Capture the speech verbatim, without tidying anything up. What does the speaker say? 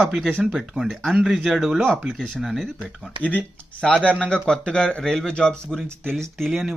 Application పెట్టుకోండి, అన్రిజర్వ్డ్లో application అనేది పెట్టుకోండి. ఇది సాధారణంగా కొత్తగా రైల్వే జాబ్స్ గురించి తెలి తెలియని.